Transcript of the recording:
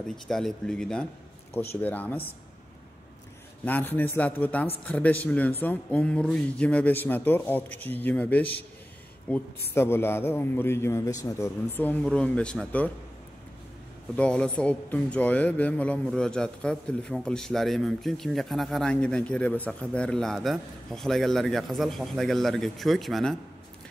Ikkitalik plugidan qo'shib beramiz. Narxini eslatib o'tamiz: 45 million so'm, 11.25 motor, ot kuchi 25 30 ta bo'ladi. 11.25 motor, bunisi 11.15 motor. Xudo xohlasa, оптом joyi, bemalol murojaat qilib, telefon qilishlari mumkin. Kimga qanaqa rangidan kerak bo'lsa, qilib beriladi. Xohlaganlarga qizil, xohlaganlarga ko'k mana.